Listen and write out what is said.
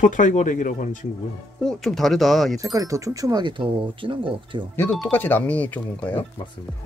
슈퍼 타이거 렉이라고 하는 친구고요. 오, 좀 다르다. 이 색깔이 더 촘촘하게 더 진한 것 같아요. 얘도 똑같이 남미 쪽인가요? 네, 맞습니다.